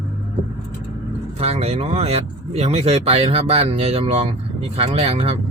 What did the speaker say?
ทางไหนเนาะแอดยังไม่เคยไปนะครับ บ้านยายจำลองนี่ครั้งแรกนะครับ